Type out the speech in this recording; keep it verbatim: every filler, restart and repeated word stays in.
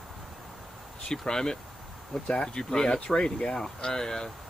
Did she prime it? What's that? Yeah, Did you prime it? it's ready to go. All right, yeah.